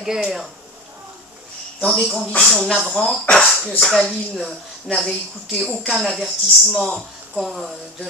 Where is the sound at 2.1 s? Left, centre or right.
Left.